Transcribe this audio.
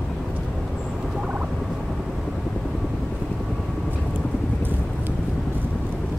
(no speech)